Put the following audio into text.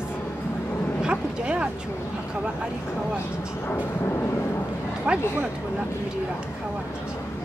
Hakurya yacyo hakaba ari Kawangire. Twagiye kubona tubona imiriro iraka Kawangire.